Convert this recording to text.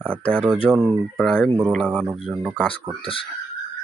13 জন প্রায় মুড়ো লাগানোর জন্য কাজ করতেছে।